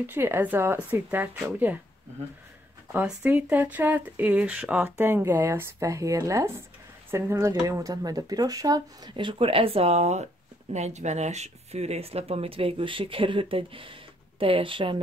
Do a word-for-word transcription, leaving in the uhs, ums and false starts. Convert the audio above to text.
Ez a szítárcsa, ugye? Uh-huh. A szítárcsát és a tengely az fehér lesz. Szerintem nagyon jól mutat majd a pirossal. És akkor ez a negyvenes fűrészlap, amit végül sikerült egy teljesen.